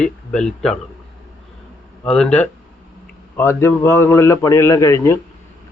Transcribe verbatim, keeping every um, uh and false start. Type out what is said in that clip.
ബെൽറ്റാണ്. അതിന്റെ ആദ്യ ഭാഗങ്ങളെല്ലാം പണിയെല്ലാം കഴിഞ്ഞ്.